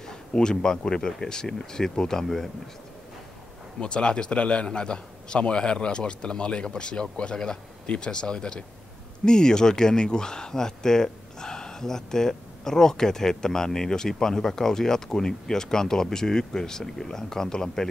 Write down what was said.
Uusimpaan kurinpitokeissiin nyt, siitä puhutaan myöhemmin sitten. Mutta sä lähtisit edelleen näitä samoja herroja suosittelemaan liigapörssin joukkueeseen, ketä tipseissä olit esiin. Niin, jos oikein niin kuin lähtee rohkeat heittämään, niin jos Ipan hyvä kausi jatkuu, niin jos Kantola pysyy ykkösessä, niin kyllähän Kantolan peli